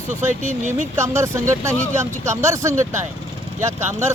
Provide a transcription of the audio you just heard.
Society नियमित कामगार संघटना ही जी आमची कामगार संघटना आहे, या कामगार.